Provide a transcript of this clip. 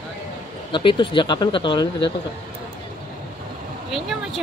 Tapi itu sejak kapan kata orang itu datang, Kak? Kayaknya masih.